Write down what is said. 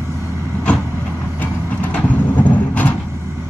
(no speech)